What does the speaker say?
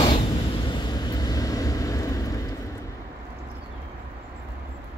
(no speech)